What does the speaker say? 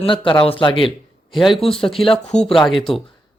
करावंच लागेल. हे ऐकून सखीला खूप राग येतो.